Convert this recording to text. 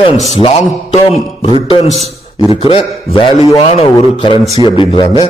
Long term returns இருக்கிற வேல்யூவான ஒரு currency அப்படின்றாங்க.